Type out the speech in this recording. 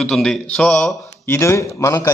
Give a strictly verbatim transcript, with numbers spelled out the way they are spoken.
జరుగుతుంది. సో ఇది మనం.